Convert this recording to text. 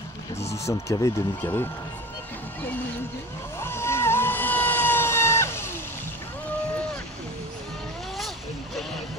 1800 de KV, 2000 KV.